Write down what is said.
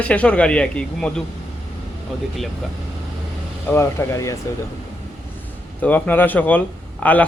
শেষর গাড়ি আর কি, মধু। ও দেখিলাউক্কা। আবার একটা গাড়ি আছে, ও দেখউক্কা। তো আপনারা সকল আল